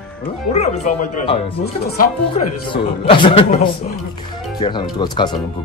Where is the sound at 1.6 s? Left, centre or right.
Left.